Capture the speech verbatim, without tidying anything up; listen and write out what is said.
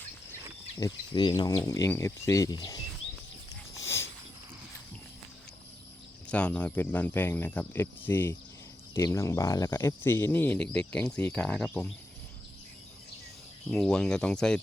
FC น้องอุ๋งอิง FC สาวน้อยเป็ดบานแพงนะครับ FC ทีมหลังบานแล้วก็ FC นี่เด็กๆแก๊งสีขาครับผม หมูวนก็ต้องใส่